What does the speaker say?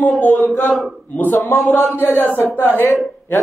बोलकर मुसम्मा मुराद लिया जा सकता है या।